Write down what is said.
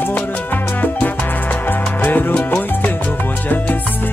Amor, pero hoy te lo voy a decir.